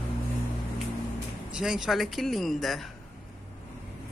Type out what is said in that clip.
Gente, olha que linda.